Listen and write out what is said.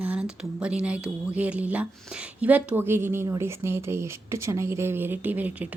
ನಾನಂತೂ ತುಂಬ ದಿನ ಆಯಿತು ಹೋಗೇ ಇರಲಿಲ್ಲ. ಇವತ್ತು ಹೋಗಿದ್ದೀನಿ ನೋಡಿ ಸ್ನೇಹಿತರೆ, ಎಷ್ಟು ಚೆನ್ನಾಗಿದೆ ವೆರೈಟಿ ವೆರೈಟಿ.